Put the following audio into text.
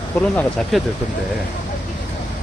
코로나가 잡혀야 될 건데.